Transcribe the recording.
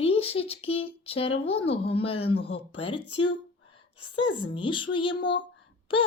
Трішечки червоного меленого перцю, все змішуємо.